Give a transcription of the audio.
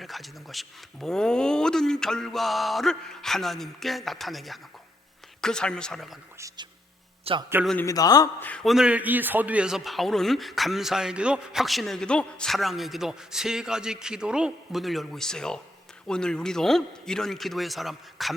가지는 것이 모든 결과를 하나님께 나타내게 하는 것, 그 삶을 살아가는 것이죠. 자, 결론입니다. 오늘 이 서두에서 바울은 감사의 기도, 확신의 기도, 사랑의 기도 세 가지 기도로 문을 열고 있어요. 오늘 우리도 이런 기도의 사람,